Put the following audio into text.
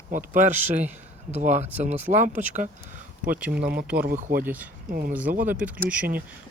От перший, два — це у нас лампочка. Потім на мотор виходять, ну, вони з заводу підключені.